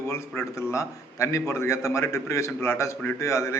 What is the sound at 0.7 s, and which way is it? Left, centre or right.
A man's voice, left.